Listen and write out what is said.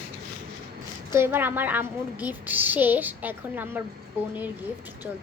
তো এবার আমার আম্মুর গিফট শেষ, এখন আমার বোনের গিফট চলছে।